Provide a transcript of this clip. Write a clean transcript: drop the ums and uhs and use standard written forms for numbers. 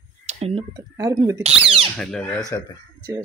என்ன பத்த யாருக்கும் பற்றி? இல்லை, லேசாத்தேன். சரி.